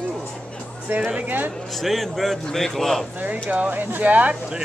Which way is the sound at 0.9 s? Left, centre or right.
Right.